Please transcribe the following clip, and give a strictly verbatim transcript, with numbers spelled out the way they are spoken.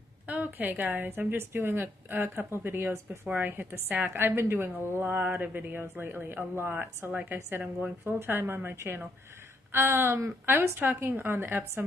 Okay guys, I'm just doing a, a couple videos before I hit the sack. I've been doing a lot of videos lately, a lot. So like I said, I'm going full time on my channel. Um, I was talking on the Epsom.